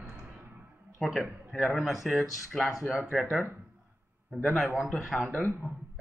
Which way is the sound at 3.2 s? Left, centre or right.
Centre.